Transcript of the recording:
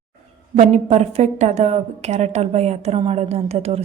ಬನ್ನಿ, ಪರ್ಫೆಕ್ಟ್ ಆದ ಕ್ಯಾರೆಟ್ ಹಲ್ವಾ ಯಾವ ಥರ ಮಾಡೋದು ಅಂತ ತೋರಿಸ್ತೀನಿ.